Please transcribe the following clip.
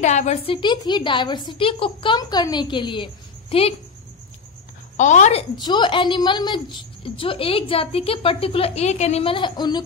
Diversity थी, diversity को कम करने के लिए, ठीक, और जो एनिमल में जो एक जाति के पर्टिकुलर एक एनिमल है।